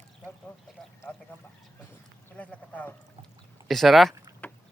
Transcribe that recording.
Isa ra?